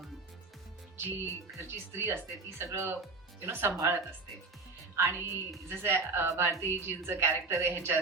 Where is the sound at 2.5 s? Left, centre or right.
Right.